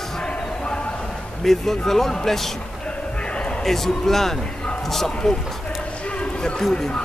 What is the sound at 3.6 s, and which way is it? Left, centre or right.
A man's voice, centre.